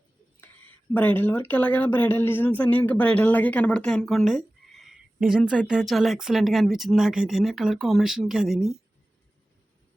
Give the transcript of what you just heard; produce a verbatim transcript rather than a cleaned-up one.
Bridal work ఎలాగైనా bridal designs అన్నీ ఇంకా బ్రైడల్ లాగే కనబడతాయి అనుకోండి. డిజైన్స్ అయితే చాలా ఎక్సలెంట్గా అనిపించింది నాకైతే కలర్ కాంబినేషన్కి అదిని.